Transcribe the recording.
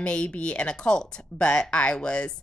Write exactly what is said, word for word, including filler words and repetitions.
May be in a cult, but I was